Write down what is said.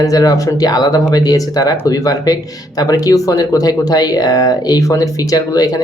ম্যানেজারের অপশনটি আলাদাভাবে দিয়েছে তারা, খুবই পারফেক্ট। তারপরে কিউ ফোনের কোথায় কোথায় এই ফোনের ফিচারগুলো এখানে।